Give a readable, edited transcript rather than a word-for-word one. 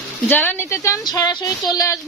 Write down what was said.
যারা নিতে চান সরাসরি চলে আসবেন।